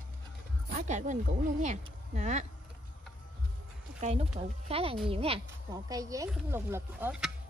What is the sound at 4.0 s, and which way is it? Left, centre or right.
A woman's voice, right.